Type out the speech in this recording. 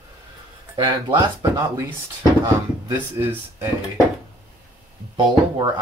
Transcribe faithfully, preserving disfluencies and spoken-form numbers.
And last but not least, um, this is a bowl where